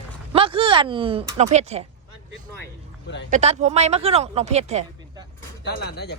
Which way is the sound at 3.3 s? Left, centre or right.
Centre.